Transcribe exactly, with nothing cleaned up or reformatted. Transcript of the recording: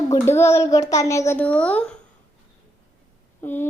గుడ్డు పగలు కొడతానే కదూ.